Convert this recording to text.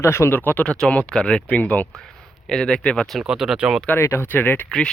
কতটা সুন্দর, কতটা চমৎকার রেড পিংপং। এই যে দেখতে পাচ্ছেন কতটা চমৎকার। এটা হচ্ছে রেড।